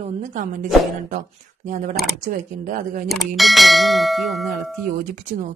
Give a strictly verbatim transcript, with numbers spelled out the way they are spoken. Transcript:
ഒന്ന് കമൻറ്റ് ചെയ്യണം കേട്ടോ. ഞാനിവിടെ അടച്ചു വെക്കുന്നുണ്ട്. അത് കഴിഞ്ഞ് വീണ്ടും തുറന്ന് നോക്കി ഒന്ന് ഇളക്കി യോജിപ്പിച്ച് നോക്കി.